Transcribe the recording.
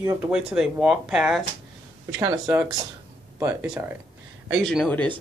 You have to wait till they walk past, which kind of sucks, but it's all right. I usually know who it is.